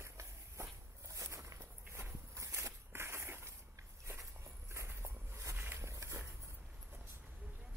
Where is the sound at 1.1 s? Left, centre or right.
Right.